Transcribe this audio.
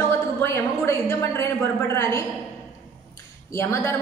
லோகத்துக்கு போய் யமன் கூட யுத்தம் பண்றேன்னு புறப்படுறானே, யம.